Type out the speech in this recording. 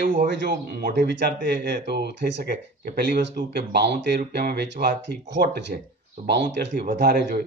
એવું હવે જો મોઢે વિચારતે તો થઈ શકે કે પહેલી વસ્તુ કે 72 રૂપિયામાં વેચવાથી ખોટ છે, તો 72થી વધારે જોઈએ.